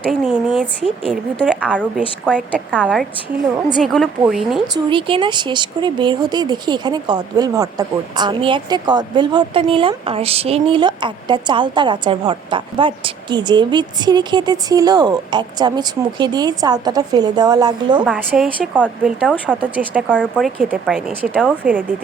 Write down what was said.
নিয়ে নিয়েছি। এর ভিতরে আরো বেশ কয়েকটা কালার ছিল যেগুলো পরিনি। চুড়ি কেনা শেষ করে বের হতেই দেখি এখানে কদবেল ভর্তা করছে। আমি একটা কদবেল ভর্তা নিলাম আর সে নিল একটা চালতার আচার ভর্তা। বাট কি যে বিচ্ছিরি খেতে ছিল, এক চামচ মুখে দিয়েই চালতাটা ফেলে দেওয়া লাগলো। বাসায় এসে কদবেলটাও শত চেষ্টা করার পরে খেতে পাইনি, সেটাও ফেলে দিতে।